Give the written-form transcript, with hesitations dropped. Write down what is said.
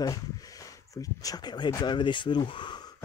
So if we chuck our heads over this little